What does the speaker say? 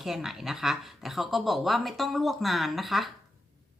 แค่ไหนนะคะ แต่เขาก็บอกว่าไม่ต้องลวกนานนะคะ